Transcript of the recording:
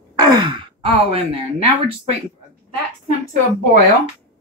All in there. Now we're just waiting for that to come to a boil.